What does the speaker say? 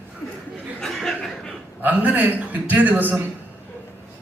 അങ്ങനെ പിറ്റേ ദിവസം.